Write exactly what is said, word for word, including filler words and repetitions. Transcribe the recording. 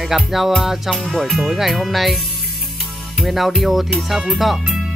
Gặp nhau trong buổi tối ngày hôm nay. Nguyên Audio thị xã Phú Thọ.